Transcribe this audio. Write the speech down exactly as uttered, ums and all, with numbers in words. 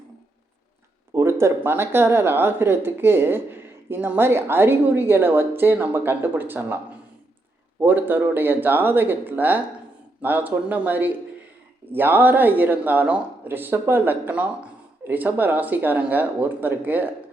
ஒருத்தர் பணக்காரர் ஆகிறதுக்கு இந்த மாதிரி அறிகுறிகளை வச்சே நம்ம கண்டுபிடிச்சிடலாம். ஒருத்தருடைய ஜாதகத்தில் நான் சொன்ன மாதிரி யாராக இருந்தாலும் ரிஷப லக்னம் ரிஷப ராசிக்காரங்க ஒருத்தருக்கு.